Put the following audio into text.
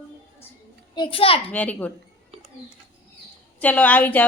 61. Very good. ચલો, આવી જાઓ.